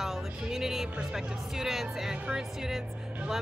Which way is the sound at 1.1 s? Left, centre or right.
Centre.